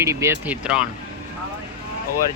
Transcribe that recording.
2થી 3 અવર.